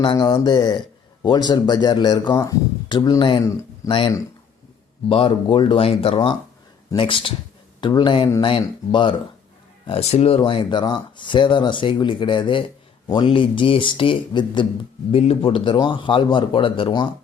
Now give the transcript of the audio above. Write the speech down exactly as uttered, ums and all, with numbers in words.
நாங்கள் வந்து ஹோல்சேல் பஜாரில் இருக்கோம். Triple nine nine bar gold வாங்கி தர்றோம். Next triple nine nine bar silver வாங்கி தரோம். சேதாரம் செய்கூலி கிடையாது. Only GST with bill போட்டு தருவோம். ஹால்மார்க்கோட தருவோம்.